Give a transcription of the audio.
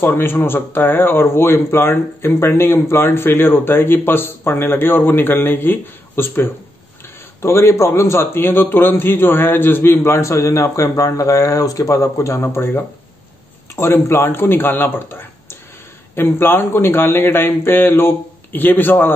Formation हो सकता है और वो impending implant failure होता है कि पस पड़ने लगे और वो निकलने की उस पर हो। तो अगर ये प्रॉब्लम्स आती हैं तो तुरंत ही जो है जिस भी इम्प्लांट सर्जन ने आपका इम्प्लांट लगाया है उसके पास आपको जाना पड़ेगा और इम्प्लांट को निकालना पड़ता है। इम्प्लांट को निकालने के टाइम पे लोग ये भी सवाल